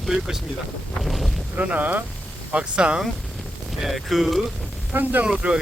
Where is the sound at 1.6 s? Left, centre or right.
Right.